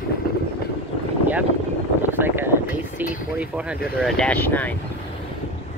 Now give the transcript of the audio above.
Yep, looks like an AC4400 or a Dash 9.